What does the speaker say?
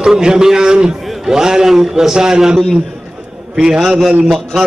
جميعا وأهلا وسهلا في هذا المقر.